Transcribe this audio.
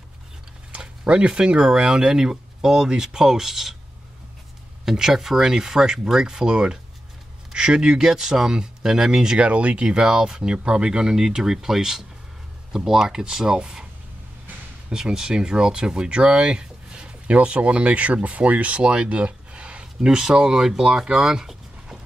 Run your finger around all of these posts and check for any fresh brake fluid. Should you get some, then that means you got a leaky valve and you're probably going to need to replace the block itself. This one seems relatively dry. You also want to make sure before you slide the new solenoid block on